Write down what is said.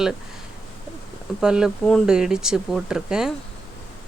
பல் பூண்டு இடித்து போட்டிருக்கேன்.